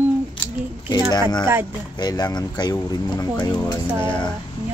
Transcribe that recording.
Kinakadkad. Kailangan kayurin mo ng kayurin. Kaya.